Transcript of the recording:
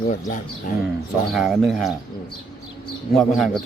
งวดล่าง 25 กับ 15 งวดมันหันก็